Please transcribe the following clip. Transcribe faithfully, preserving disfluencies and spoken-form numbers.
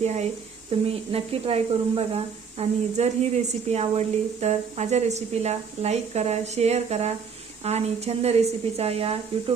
आहे. तुम्ही नक्की ट्राय करून बघा आणि जर ही रेसिपी आवडली तर माझ्या रेसिपीला लाईक करा, शेअर करा आणि छंद रेसिपीचा या यूट्यूब.